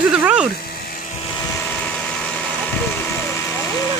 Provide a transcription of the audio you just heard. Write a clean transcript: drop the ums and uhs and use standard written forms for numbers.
To the road.